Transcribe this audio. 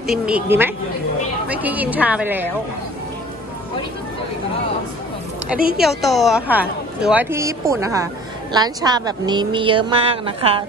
ติมอีกดีไหม เมื่อกี้กินชาไปแล้ว อันที่เกียวโตอะค่ะ หรือว่าที่ญี่ปุ่นนะคะร้านชาแบบนี้มีเยอะมากนะคะ